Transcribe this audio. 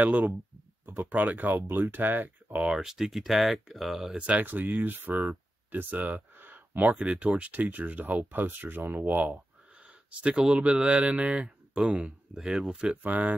A little of a product called BluTack or Sticky Tack. It's actually used for, it's marketed towards teachers to hold posters on the wall. Stick a little bit of that in there, boom, the head will fit fine.